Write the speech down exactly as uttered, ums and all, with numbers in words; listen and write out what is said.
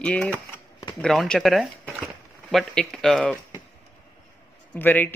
ये ग्राउंड चक्कर है, बट एक वेराइटी।